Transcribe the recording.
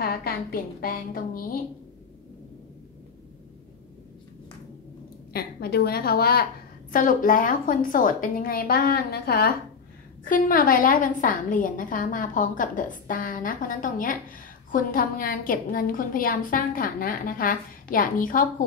การเปลี่ยนแปลงตรงนี้ มาดูนะคะว่าสรุปแล้วคนโสดเป็นยังไงบ้างนะคะ ขึ้นมาใบแรกเป็น3เหรียญนะคะ มาพร้อมกับ The Star นะ เพราะนั้นตรงเนี้ยคุณทำงานเก็บเงินคุณพยายามสร้างฐานะนะคะ อยากมีครอบครัว